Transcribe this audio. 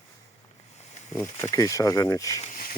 Ось такий саджанець.